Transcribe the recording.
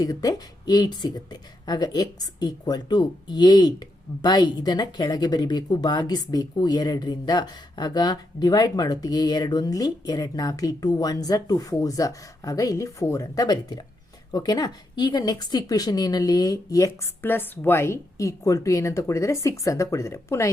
ಸಿಗುತ್ತೆ? 8 ಸಿಗುತ್ತೆ. ಆಗ x equal to 8 by, ಇದನ್ನು ಕೆಳಗೆ ಬರಿಬೇಕು, ಭಾಗಿಸಬೇಕು ಎರಡರಿಂದ. ಆಗ ಡಿವೈಡ್ ಮಾಡೋತ್ತಿಗೆ ಎರಡು ಒಂದ್ಲಿ, ಎರಡು ನಾಲ್ಕಲಿ, two ones two fours. ಆಗ ಇಲ್ಲಿ 4 ಅಂತ ಬರಿತೀರ, ಓಕೆನಾ? ಈಗ ನೆಕ್ಸ್ಟ್ ಈಕ್ವೇಶನ್ ಏನಲ್ಲಿ? X plus y equal to ಏನಂತ ಕೊಟ್ಟಿದ್ದಾರೆ? 6 ಅಂತ ಕೊಟ್ಟಿದ್ದಾರೆ. ಪುನಃ.